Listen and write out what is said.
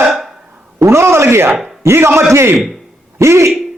ഉണർവ് നൽകിയ ഈ കമ്മിറ്റിയെയും ഈ